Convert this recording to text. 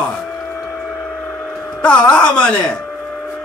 Tá lá, mané.